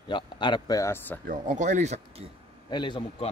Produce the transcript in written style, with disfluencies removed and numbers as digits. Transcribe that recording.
Ja RPS. Joo. Onko Elisakki? Elisa mukaan.